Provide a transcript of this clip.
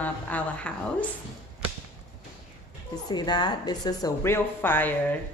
Of our house. You see that? This is a real fire.